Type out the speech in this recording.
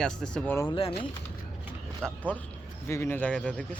আস্তে আস্তে বড় হলে আমি তারপর বিভিন্ন জায়গায় তাদেরকে।